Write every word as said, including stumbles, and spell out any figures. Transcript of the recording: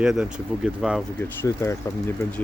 jeden, czy W G dwa, W G trzy, tak jak tam nie będzie.